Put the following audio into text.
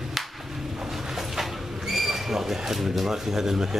واضح حجم الدمار في هذا المكان.